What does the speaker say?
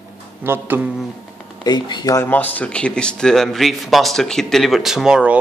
Not the API master kit, it's the Reef master kit delivered tomorrow.